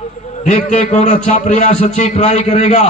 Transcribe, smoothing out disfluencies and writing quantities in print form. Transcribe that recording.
देखते कौन अच्छा प्रयास, अच्छी ट्राई करेगा।